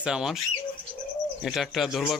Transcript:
আমার এটা একটা দুর্ভাগ্য।